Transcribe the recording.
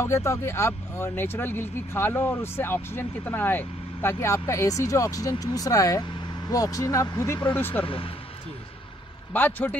तो कि आप नेचुरल गिलकी खा लो और उससे ऑक्सीजन कितना आए, ताकि आपका एसी जो ऑक्सीजन चूस रहा है वो ऑक्सीजन आप खुद ही प्रोड्यूस कर लो। बात छोटी।